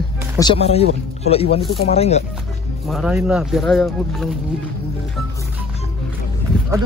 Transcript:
Kau siap marah Iwan? Kalau Iwan itu kau marahin nggak? Marahin lah, biar aja aku bilang dulu. Aduh.